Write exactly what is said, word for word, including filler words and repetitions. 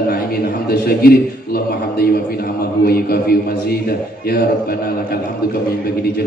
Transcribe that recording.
Na'imin hamda syakirin. Allahumma hamda yuwafi ni'amahu wa yukafi mazida. Ya Rabbana lakal hamdu kama yanbaghi li.